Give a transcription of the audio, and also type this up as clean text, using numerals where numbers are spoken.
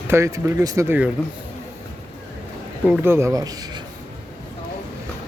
Tahiti bölgesinde de gördüm. Burada da var.